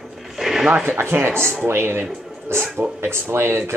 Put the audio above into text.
I can't explain it.